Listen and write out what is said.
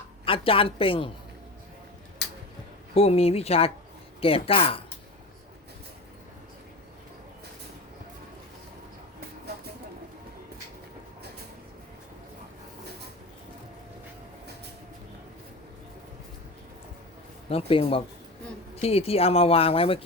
อาจารย์เป่ง ผู้มีวิชาแก่กล้า น้องเปงบอก ที่ที่เอามาวางไว้เมื่อ